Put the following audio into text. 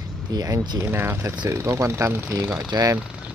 Thì anh chị nào thật sự có quan tâm thì gọi cho em.